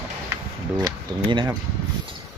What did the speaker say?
ดูตรงนี้นะครับ